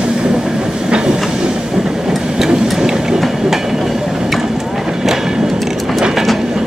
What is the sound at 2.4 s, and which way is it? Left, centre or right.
Train, centre.